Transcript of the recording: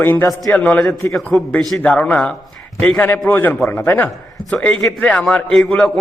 Industrial নলেজের থেকে খুব বেশি ধারণা এইখানে প্রয়োজন পড়ে না, তাই না? সো এই ক্ষেত্রে আমার এইগুলো।